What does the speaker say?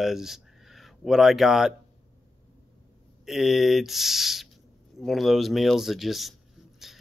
What I got, it's one of those meals that just